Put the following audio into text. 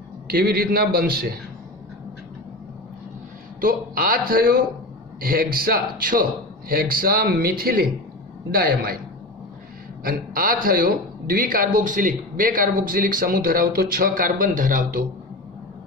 કેવી રીતના બનશે? તો આ થયો હેક્સા 6 હેક્સા મિથિલિન ડાયમાઇન અને આ થયો દ્વિકાર્બોક્સિલિક, બે કાર્બોક્સિલિક સમૂહ ધરાવતો, 6 કાર્બન ધરાવતો.